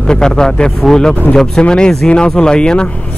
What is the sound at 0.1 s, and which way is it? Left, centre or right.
Speech, centre.